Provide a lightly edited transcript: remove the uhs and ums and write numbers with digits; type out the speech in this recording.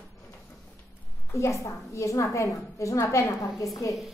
I ja està. I és una pena, és una pena, perquè és que